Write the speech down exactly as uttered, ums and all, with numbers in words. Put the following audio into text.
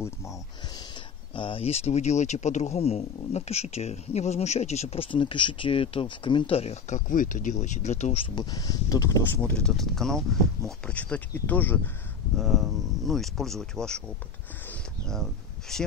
Будет мало. А если вы делаете по-другому, напишите, не возмущайтесь, а просто напишите это в комментариях, как вы это делаете, для того, чтобы тот, кто смотрит этот канал, мог прочитать и тоже, э, ну, использовать ваш опыт. Э, всем.